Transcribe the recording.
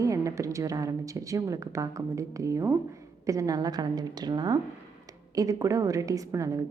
எண்ணெய் பிரிஞ்சு வர ஆரம்பிச்சிருச்சு. உங்களுக்கு பார்க்கும்போதே தெரியும். இப்போ இதை நல்லா கலந்து விட்டுடலாம். இது கூட 1 டீஸ்பூன் அளவுக்கு.